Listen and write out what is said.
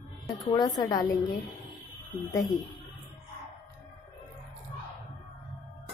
थोड़ा सा डालेंगे दही।